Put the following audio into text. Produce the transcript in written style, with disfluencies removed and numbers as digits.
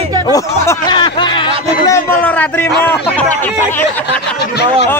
Lemo ora trimo.